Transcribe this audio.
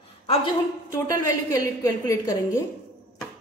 अब जब हम total value calculate करेंगे।